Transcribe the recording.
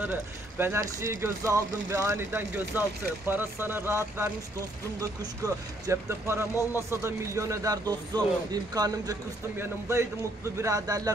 Ben her şeyi göze aldım ve aniden gözaltı. Para sana rahat vermiş dostum da kuşku. Cepte param olmasa da milyon eder dostum. İmkanımca kustum, yanımdaydı mutlu biraderler.